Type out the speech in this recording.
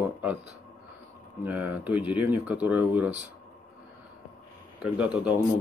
От той деревни, в которой я вырос. Когда-то давно.